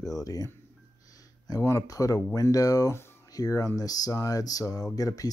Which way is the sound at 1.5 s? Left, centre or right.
Left.